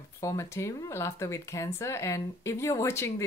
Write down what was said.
Form a team, Laughter with Cancer. And if you're watching